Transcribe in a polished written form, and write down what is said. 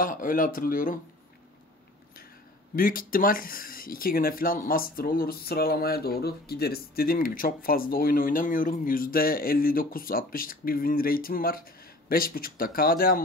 Öyle hatırlıyorum. Büyük ihtimal 2 güne falan master oluruz. Sıralamaya doğru gideriz. Dediğim gibi çok fazla oyun oynamıyorum. %59-60'lık bir win rate'im var. 5.5'da KDA'm.